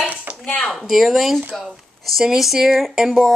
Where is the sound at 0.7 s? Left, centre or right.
Centre.